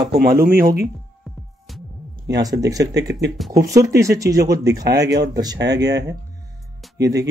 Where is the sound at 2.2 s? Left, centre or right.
Centre.